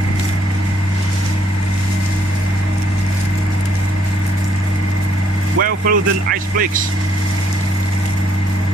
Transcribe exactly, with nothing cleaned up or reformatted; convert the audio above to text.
Well frozen ice flakes.